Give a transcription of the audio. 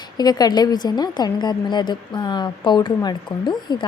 ಈಗ ಕಡಲೆ ಬೀಜನ ತಣ್ಣಗಾದ್ಮೇಲೆ ಅದು ಪೌಡ್ರು ಮಾಡಿಕೊಂಡು ಈಗ.